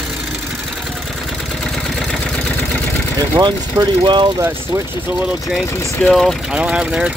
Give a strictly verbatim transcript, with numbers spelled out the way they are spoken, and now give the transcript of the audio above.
It runs pretty well. That switch is a little janky still. I don't have an air